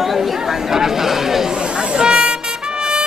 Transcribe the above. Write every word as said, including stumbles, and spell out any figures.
Buenas tardes.